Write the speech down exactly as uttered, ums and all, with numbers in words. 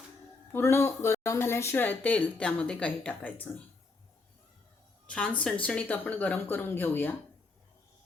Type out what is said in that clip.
पूर्ण गरम झाल्याशिवाय तेल त्यामध्ये काही टाकायचं नाही. छान सणसणीत आपण गरम करून घेऊया.